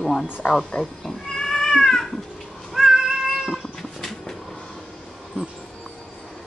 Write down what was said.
Wants out, I think.